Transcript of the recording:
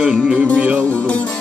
Gönlüm yavrum.